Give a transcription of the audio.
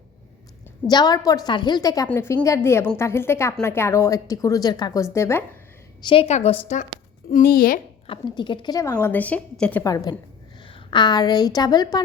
যাওয়ার পর তারহিল থেকে আপনি ফিঙ্গার দিয়ে এবং তারহিল থেকে আপনাকে আরও একটি ক্রুজের কাগজ দেবে, সেই কাগজটা নিয়ে আপনি টিকিট কেটে বাংলাদেশে যেতে পারবেন। আর এই ট্রাভেল।